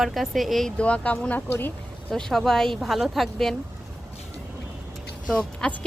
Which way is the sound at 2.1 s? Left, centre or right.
Centre.